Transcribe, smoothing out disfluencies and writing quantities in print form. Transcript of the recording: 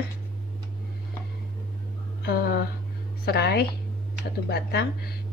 Serai satu batang.